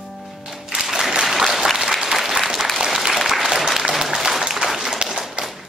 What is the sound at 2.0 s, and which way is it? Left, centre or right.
Applause, centre.